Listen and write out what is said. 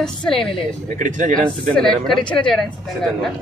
అస్సలు ఏమీ లేదు. ఎక్కడిచ్చినా చేయడానికి సిద్ధంగా ఉన్నారా? ఎక్కడిచ్చినా చేయడానికి సిద్ధంగా ఉన్నా.